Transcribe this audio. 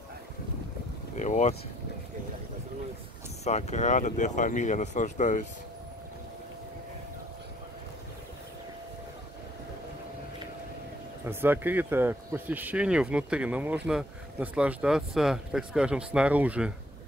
И вот Саграда де Фамилия, наслаждаюсь. Закрыто к посещению внутри, но можно наслаждаться, так скажем, снаружи.